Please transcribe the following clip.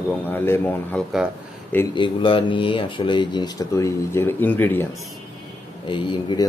এবং লেমন হালকা, এগুলা নিয়ে আসলে এই জিনিসটা তৈরি, যেগুলো ইনগ্রেডিয়েন্টস, এই ইনগ্রেডিয়েন্টস।